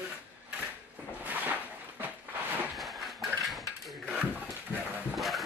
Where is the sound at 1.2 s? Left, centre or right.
Right.